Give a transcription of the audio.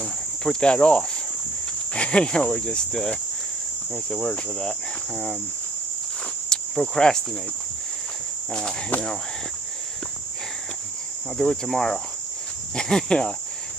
Put that off. You know, or just, what's the word for that? Procrastinate. You know, I'll do it tomorrow. Yeah.